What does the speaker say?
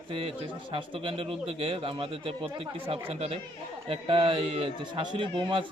যে স্বাস্থ্যকেন্দ্রের উদ্যোগে আমাদের যে প্রত্যেকটি সাব সেন্টারে একটা যে শাশুড়ি বৌমা।